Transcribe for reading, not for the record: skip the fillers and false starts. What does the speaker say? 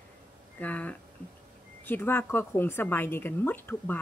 ก็คิดว่าก็คงสบายดีกันหมดทุกบ้าน